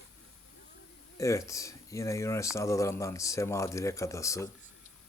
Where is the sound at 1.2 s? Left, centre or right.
Centre.